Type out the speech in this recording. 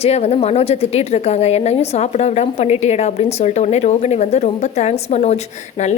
விஜயா வந்து மனோஜை திட்டிட்டு இருக்காங்க, என்னையும் சாப்பிட விடாம பண்ணிட்டேடா அப்படின்னு சொல்லிட்டு. உடனே ரோகிணி வந்து ரொம்ப thanks Manoj, நல்ல